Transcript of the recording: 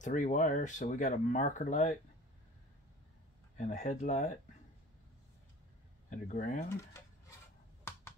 Three wires, so we got a marker light and a headlight and a ground.